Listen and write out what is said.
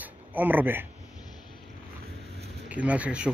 ام الربيع كما كتشوف.